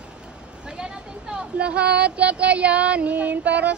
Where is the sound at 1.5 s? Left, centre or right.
Right.